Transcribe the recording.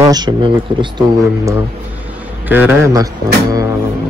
Ми використовуємо на КРНах, на